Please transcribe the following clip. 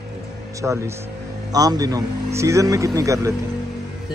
40। आम दिनों में, सीज़न में कितनी कर लेते हैं?